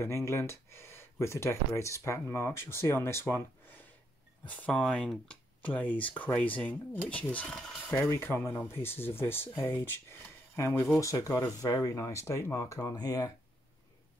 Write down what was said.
In England, with the decorator's pattern marks. You'll see on this one a fine glaze crazing, which is very common on pieces of this age. And we've also got a very nice date mark on here.